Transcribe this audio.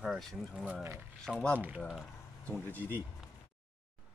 块形成了上万亩的种植基地。